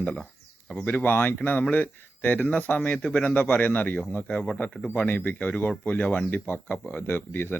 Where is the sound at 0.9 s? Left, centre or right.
Left.